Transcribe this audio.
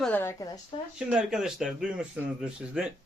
Merhabalar arkadaşlar. Şimdi arkadaşlar, duymuşsunuzdur siz de.